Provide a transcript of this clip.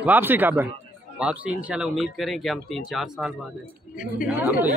वापसी कब है? वापसी इंशाल्लाह उम्मीद करें कि हम 3-4 साल बाद है। हम तो।